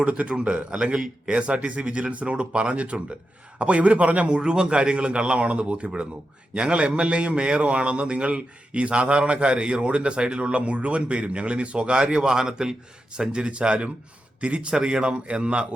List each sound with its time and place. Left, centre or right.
0.0 s a man's voice: right